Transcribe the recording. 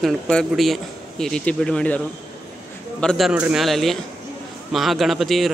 ನೋಡಪ್ಪ ಗುಡಿ ಈ ರೀತಿ ಬಿಲ್ಡ್ ಮಾಡಿದಾರು. ಬರ್ದಾರ ನೋಡ್ರಿ ಮ್ಯಾಲ ಅಲ್ಲಿ ಮಹಾಗಣಪತಿ.